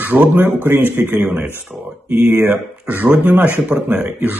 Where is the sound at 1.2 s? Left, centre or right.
Centre.